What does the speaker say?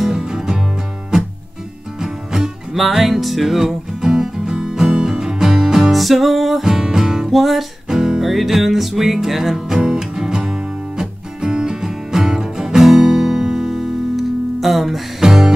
Mine too. So, what are you doing this weekend?